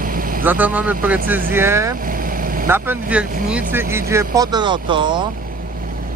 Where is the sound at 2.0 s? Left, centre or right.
Right.